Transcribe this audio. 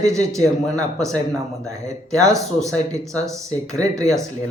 जे चेअरमन आप्पासाहेब नामद आहेत, त्या सोसायटीचा सेक्रेटरी असलेला.